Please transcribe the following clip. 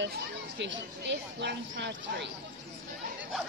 F153.